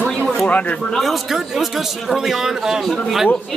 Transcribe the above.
400. It was good. It was good early on.